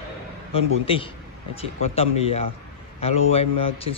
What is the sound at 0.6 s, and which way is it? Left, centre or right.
Speech, centre.